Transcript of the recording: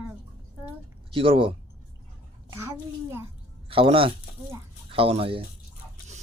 কি করবো? খাবো না? খাবো না। ইয়ে।